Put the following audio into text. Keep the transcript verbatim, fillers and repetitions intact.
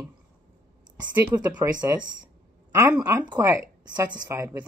Stick with the process. I'm, I'm quite satisfied with